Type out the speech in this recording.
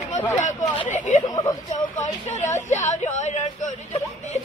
ମୋ ଛୁଆ ଘରେ ଯୋଉ କଷ୍ଟରେ ଅଛି, ଆହୁରି ହଇରାଣ କରୁଛନ୍ତି।